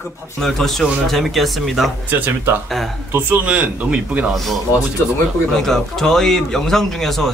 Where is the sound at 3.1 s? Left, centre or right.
Right.